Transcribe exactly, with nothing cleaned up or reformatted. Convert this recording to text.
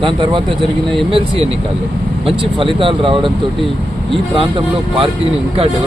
దాని తర్వాత జరిగిన ఎమ్మెల్సీ ఎన్నికల్లో మంచి ఫలితాలు రావడంతో ఈ ప్రాంతంలో పార్టీని ఇంకా డెవలప్.